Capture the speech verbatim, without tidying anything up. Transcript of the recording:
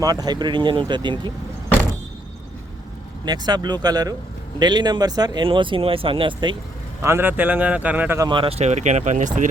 Smart hybrid engine ఉంటుంది దీనికి. Nexa blue colour, Delhi number sir. N O C, invoice అన్నీ వస్తాయి. ఆంధ్ర, తెలంగాణ, కర్ణాటక, మహారాష్ట్ర ఎవరికైనా పనిచేస్తుంది.